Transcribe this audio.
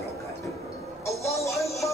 Allahu Akbar.